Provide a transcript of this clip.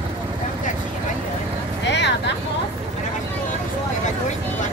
É, a da roça.